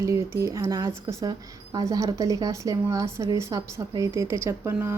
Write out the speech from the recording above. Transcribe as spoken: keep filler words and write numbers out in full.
होती. आणि आज कसं, आज हरतालिका असल्यामुळं आज सगळी साफसफाई ते त्याच्यात पण.